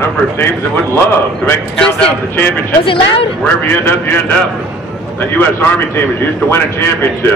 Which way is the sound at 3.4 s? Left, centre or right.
Left.